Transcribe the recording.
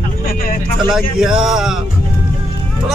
चला गया।